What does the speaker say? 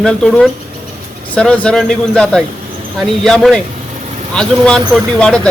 Signal तोडून सरळ सरळ निघून जात आहे आणि यामुळे अजून वाहन कोंडी वाढत आहे.